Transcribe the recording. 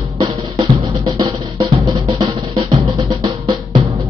(no speech)